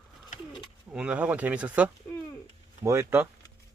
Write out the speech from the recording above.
오늘 학원 재밌었어? 응. 뭐 했다?